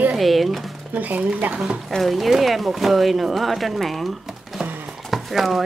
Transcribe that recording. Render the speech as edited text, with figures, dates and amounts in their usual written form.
Thiện. Minh Thiện đặt. Ừ, với một người nữa ở trên mạng. Rồi.